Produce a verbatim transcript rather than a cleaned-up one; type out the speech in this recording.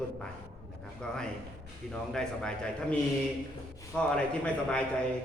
ต้นไปนะครับ ก็ให้พี่น้องได้สบายใจ ถ้ามี ข้ออะไรที่ไม่สบายใจ